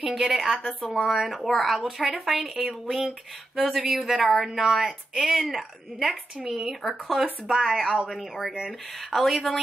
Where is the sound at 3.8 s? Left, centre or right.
Centre.